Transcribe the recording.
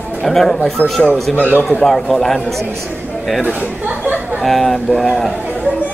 I remember my first show was in my local bar called Anderson's. Anderson. And.